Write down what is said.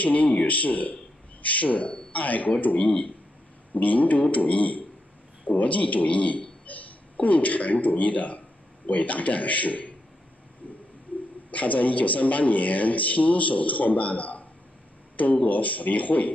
琳女士是爱国主义、民主主义、国际主义、共产主义的伟大战士。她在1938年亲手创办了中国福利会。